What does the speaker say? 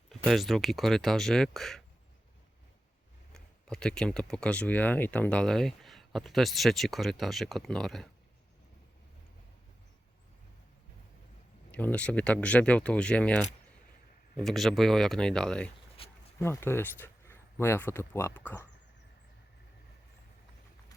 Tutaj jest drugi korytarzyk. Patykiem to pokazuję i tam dalej. A tutaj jest trzeci korytarzyk od nory. I one sobie tak grzebią tą ziemię, wygrzebują jak najdalej. No to jest moja fotopułapka.